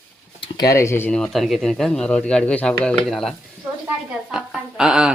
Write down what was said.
Carriage చేసింది మొత్తానికి తినక. ఇంకా రోడ్డు కాడికి పోయి షాప్ కాడికి పోయి తినాలా? రోడ్డు కాడికి కాదు, షాప్ కాడికి.